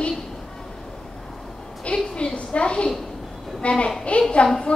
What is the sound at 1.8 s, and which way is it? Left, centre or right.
A woman's voice, left.